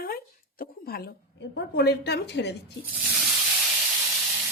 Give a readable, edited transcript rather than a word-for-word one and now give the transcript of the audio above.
হয় তো খুব ভালো। এরপর পনিরটা আমি ছেড়ে দিচ্ছি।